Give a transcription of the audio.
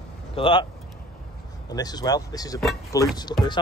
Look at that. And this as well. This is a blue, look at this.